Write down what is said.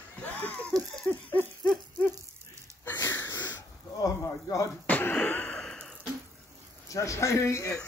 Oh my God. Should I try and eat it?